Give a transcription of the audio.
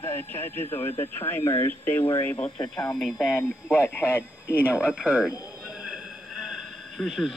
The judges or the timers, they were able to tell me then what had, occurred. Trisha's.